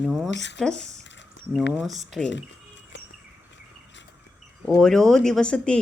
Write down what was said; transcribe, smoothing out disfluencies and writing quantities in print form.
No stress, no strain. ഓരോ ദിവസത്തെയും.